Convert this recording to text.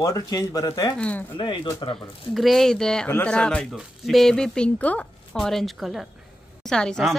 Border change ಬರುತ್ತೆ, ಅಂದ್ರೆ ಇದು ತರ ಬರುತ್ತೆ. ಗ್ರೇ ಇದೆ ಒಂಥರ, baby pink, orange colour saris.